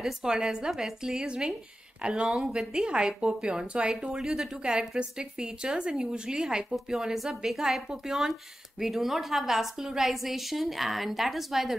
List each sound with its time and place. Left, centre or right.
0.0 s a woman's voice: centre